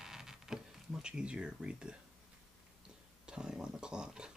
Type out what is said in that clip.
Much easier to read the time on the clock.